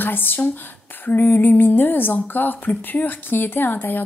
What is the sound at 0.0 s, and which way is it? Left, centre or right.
A woman's voice, left.